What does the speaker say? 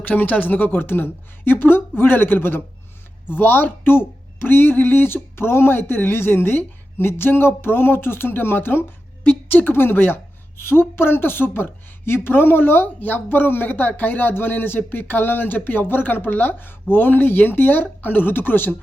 క్షమించాల్సిందిగా కోరుతున్నాను. ఇప్పుడు వీడియోలోకి వెళ్ళిపోదాం. War 2 pre release promo అయితే రిలీజ్ అయింది. నిజంగా ప్రోమో చూస్తుంటే మాత్రం పిచ్చెక్కిపోయింది భయ్య. సూపర్ అంటే సూపర్. ఈ ప్రోమోలో ఎవ్వరు మిగతా కియారా అద్వానీ అని చెప్పి కల్నల్ అని చెప్పి ఎవ్వరు కనపడలా, ఓన్లీ ఎన్టీఆర్ అండ్ హృతిక్ రోషన్.